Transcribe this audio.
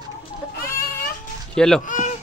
चलो।